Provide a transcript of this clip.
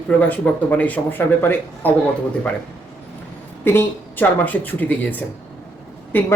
প্রবাসী বর্তমানে এই সমস্যার ব্যাপারে অবগত হতে পারেন। তিনি 4 মাসের ছুটিতে গিয়েছেন, 3 মাস।